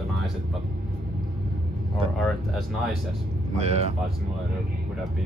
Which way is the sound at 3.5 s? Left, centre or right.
Right.